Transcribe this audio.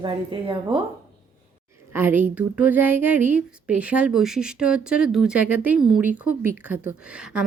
বাড়িতে যাব। আর এই দুটো জায়গারই স্পেশাল বৈশিষ্ট্য হচ্ছে দু জায়গাতেই মুড়ি খুব বিখ্যাত।